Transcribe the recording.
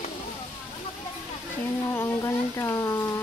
Yun o, ang ganda.